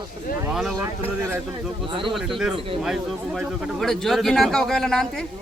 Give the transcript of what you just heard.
వాన పడుతున్నది, రైతులు జోకుతున్నారు, వాళ్ళు ఇటు లేరు. మాయి జోకు, మాయి జోకు అంటే ఇప్పుడు జోకినాక ఒకవేళ నాంతే.